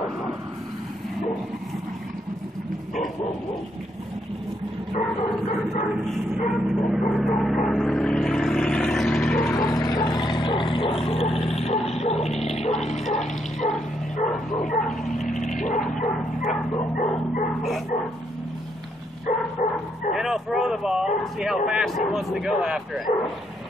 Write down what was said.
Then I'll throw the ball and see how fast he wants to go after it.